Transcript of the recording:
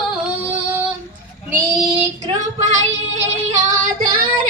నీ కృపయే ఆధారం.